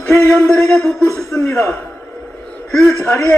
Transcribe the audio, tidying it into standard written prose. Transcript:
국회의원들에게 묻고 싶습니다. 그 자리에.